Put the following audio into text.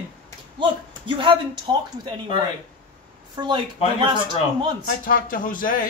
Look, you haven't talked with anyone for like the last 2 months. I talked to Jose.